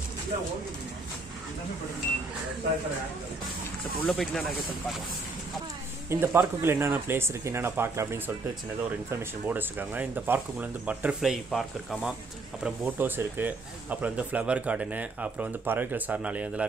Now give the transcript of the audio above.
So உள்ளே போயிட்டு என்ன இருக்குன்னு சொல்லிட்டு பார்க்கலாம். இந்த பார்க்குக்குள்ளே என்னென்ன பிளேஸ் இருக்குது, என்னென்ன பார்க்கலாம் அப்படின்னு சொல்லிட்டு சின்னதாக ஒரு இன்ஃபர்மேஷன் போர்டு வச்சுருக்காங்க. இந்த பார்க்குக்குள்ளே வந்து பட்டர்ஃப்ளை பார்க் இருக்காமா, அப்புறம் போட் ஹவுஸ் இருக்குது, அப்புறம் வந்து ஃப்ளவர் கார்டனு, அப்புறம் வந்து பறவைகள் சரணாலயம் இதெல்லாம்.